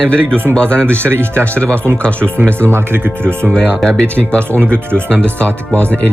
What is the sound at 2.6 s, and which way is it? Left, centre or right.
Speech, right.